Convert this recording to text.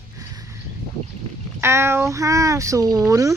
L50